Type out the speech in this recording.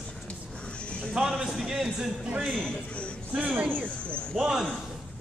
Autonomous begins in 3, 2, 1.